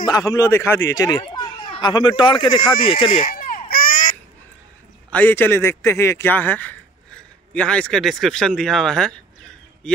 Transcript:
आप हम लोग दिखा दिए, चलिए आप हमें तोड़ के दिखा दिए, चलिए आइए चलिए देखते हैं ये क्या है। यहाँ इसका डिस्क्रिप्शन दिया हुआ है।